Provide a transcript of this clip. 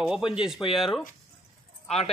Open చేసిపోయారు. ఆ.